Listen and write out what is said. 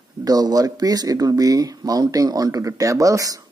The workpiece, it will be mounting onto the tables.